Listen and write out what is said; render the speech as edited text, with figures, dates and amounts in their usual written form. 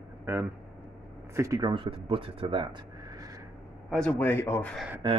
50 grams worth of butter to that as a way of